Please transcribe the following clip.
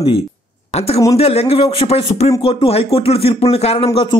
అంతకు ముందే లింగ వివక్షపై సుప్రీంకోర్టు, హైకోర్టుల తీర్పుల్ని కారణంగా.